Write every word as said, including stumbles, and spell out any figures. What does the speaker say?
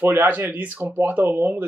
Folhagem ali se comporta ao longo.